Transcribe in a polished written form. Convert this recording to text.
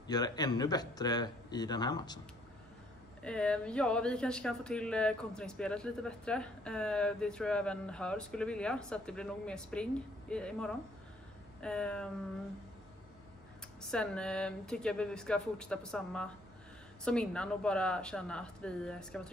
Göra ännu bättre i den här matchen? Ja, vi kanske kan få till kontringsspelet lite bättre. Det tror jag även Höör skulle vilja, så att det blir nog mer spring imorgon. Sen tycker jag att vi ska fortsätta på samma som innan och bara känna att vi ska vara trygga.